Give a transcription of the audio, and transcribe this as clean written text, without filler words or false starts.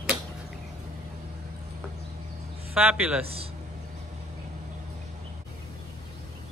Fabulous.